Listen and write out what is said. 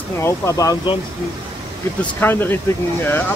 Auf, aber ansonsten gibt es keine richtigen.